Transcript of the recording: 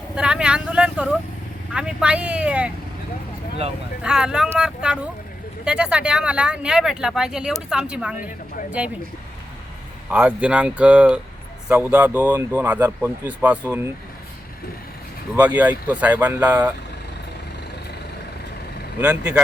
तर आम्ही आंदोलन करू. आम्ही पायी हा लॉंग मार्च काढू. त्याच्यासाठी आम्हाला न्याय भेटला पाहिजे, एवढीच आमची मागणी आहे. जय भीम. आज दिनांक 14/2/2025पासून विभागीय आयुक्त साहेबांना विनंती.